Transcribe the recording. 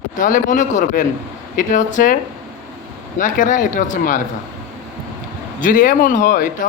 তাহলে মনে করবেন এটা হচ্ছে নাকেরা, এটা হচ্ছে মারেফা। যদি এমন হয়।